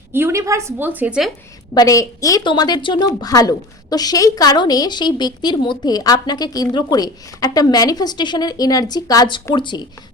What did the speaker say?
Universe বলছে যে মানে এ তোমাদের জন্য ভালো, তো সেই কারণে সেই ব্যক্তির মধ্যে আপনাকে কেন্দ্র করে একটা ম্যানিফেস্টেশনের এনার্জি কাজ করছে।